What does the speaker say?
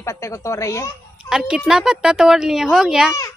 पत्ते को तोड़ रही है। और कितना पत्ता तोड़ लिए, हो गया।